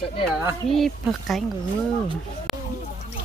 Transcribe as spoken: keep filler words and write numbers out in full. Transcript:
Ý bật cái ngủ.